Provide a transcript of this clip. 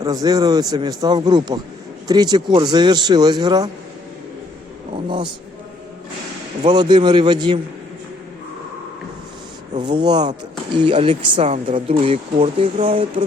Разыгрываются места в группах. Третий корт, завершилась игра у нас. Володимир и Вадим. Влад и Александра другий корт играют.